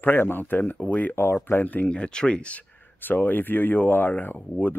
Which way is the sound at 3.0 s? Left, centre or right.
Left.